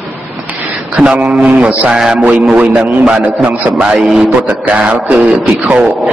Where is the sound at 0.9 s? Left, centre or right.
Right.